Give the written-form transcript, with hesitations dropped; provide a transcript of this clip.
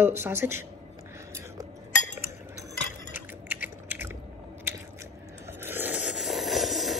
Sausage.